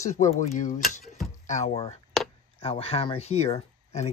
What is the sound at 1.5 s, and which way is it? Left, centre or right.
Speech, left.